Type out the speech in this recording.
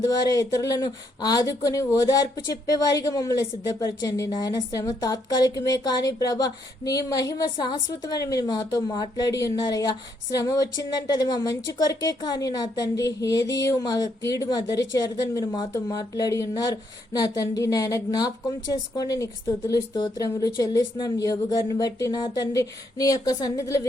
ద్వారా ఇతరులను ఆదుకొని ఓదార్పు చెప్పేవారిగా మమ్మల్ని సిద్ధపరచండి నాయన. శ్రమ తాత్కాలికమే కానీ ప్రభా, నీ మహిమ శాశ్వతమని మీరు మాతో మాట్లాడి ఉన్నారయ్యా. శ్రమ వచ్చిందంటే అది మా మంచి కొరకే కానీ నా తండ్రి, ఏది మా కీడు మా దరి చేరదని మీరు మాతో మాట్లాడి ఉన్నారు నా తండ్రి. నాయన, జ్ఞాపకం చేసుకోండి. నీకు స్తుతులు స్తోత్రములు చెల్లిస్తున్నాం. యోబు గారిని బట్టి నా తండ్రి, నీ యొక్క సన్నిధిలో.